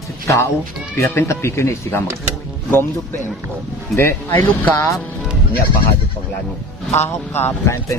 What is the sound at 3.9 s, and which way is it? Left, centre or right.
Speech, left.